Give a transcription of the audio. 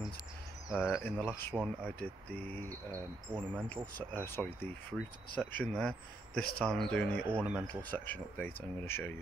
In the last one I did the the fruit section there. This time I'm doing the ornamental section update. I'm going to show you.